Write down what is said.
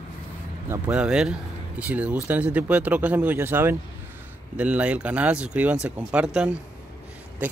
La pueda ver. Y si les gustan ese tipo de trocas, amigos, ya saben, denle like al canal, suscríbanse, compartan.